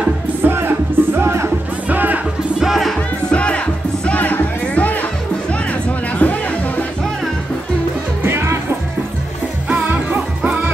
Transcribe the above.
Sola, sola, sola, sola, sola, sola, sola, sola, sola, sola, sola, sola. Y ajo, ajo, ajo.